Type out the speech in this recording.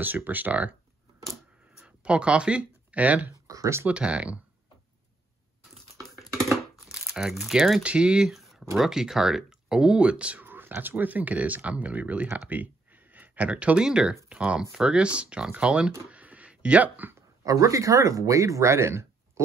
A superstar. Paul Coffey and Kris Letang. A guarantee rookie card. Oh, that's who I think it is. I'm going to be really happy. Henrik Tallinder, Tom Fergus, John Cullen. Yep, a rookie card of Wade Redden.